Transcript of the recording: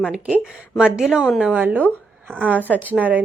మనకి మధ్యలో ఉన్న వాళ్ళు సత్యనారాయణ.